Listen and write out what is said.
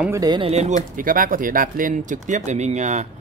Đóng cái đế này lên luôn thì các bác có thể đặt lên trực tiếp để mình.